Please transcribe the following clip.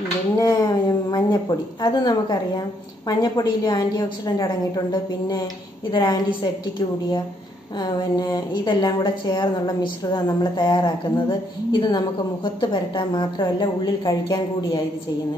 പിന്നെ മഞ്ഞപ്പൊടി, അത് നമുക്കറിയാം മഞ്ഞപ്പൊടിയിൽ ആൻറ്റി ഓക്സിഡൻ്റ് അടങ്ങിയിട്ടുണ്ട്. പിന്നെ ഇതൊരു ആൻറ്റിസെപ്റ്റിക് കൂടിയ പിന്നെ ഇതെല്ലാം കൂടെ ചേർന്നുള്ള മിശ്രിതമാണ് നമ്മൾ തയ്യാറാക്കുന്നത്. ഇത് നമുക്ക് മുഖത്ത് പുരട്ടാൻ മാത്രമല്ല ഉള്ളിൽ കഴിക്കാൻ കൂടിയാണ് ഇത് ചെയ്യുന്നത്.